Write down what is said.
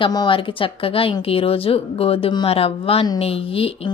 అమ్మవారికి చక్కగా ఇంక ఈరోజు గోధుమ రవ్వ, నెయ్యి,